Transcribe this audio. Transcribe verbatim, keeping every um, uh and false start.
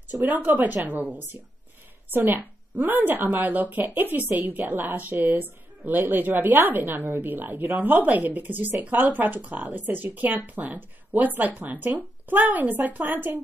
So we don't go by general rules here. So now, Manda Amar Loke, if you say you get lashes, lately to Rabbi Avin Amar Rabbi Eli, you don't hold by him because you say klal pratu klal. It says you can't plant. What's like planting? Plowing is like planting.